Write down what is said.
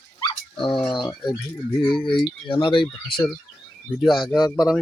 এই এনার এই হাঁসের ভিডিও আগে একবার আমি।